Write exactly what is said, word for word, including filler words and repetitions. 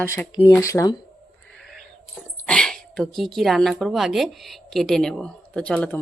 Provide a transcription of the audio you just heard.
শাক নিয়ে আসলাম। তো কি কি রান্না করব আগে কেটে নেব। তো চলো।